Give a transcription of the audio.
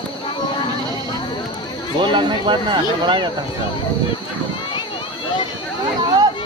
गोल लगने के बाद ना हड़बड़ा जाता है सर।